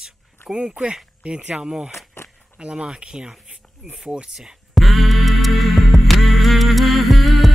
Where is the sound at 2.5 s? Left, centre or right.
Right.